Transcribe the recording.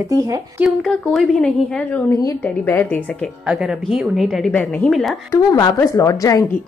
कहती है कि उनका कोई भी नहीं है जो उन्हें ये टेडी बेयर दे सके। अगर अभी उन्हें टेडी बेयर नहीं मिला तो वो वापस लौट जाएंगी।